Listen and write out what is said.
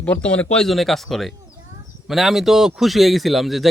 বর্তমানে কয়জনে কাজ করে? মানে আমি তো খুশি হয়ে গেছিলাম যে।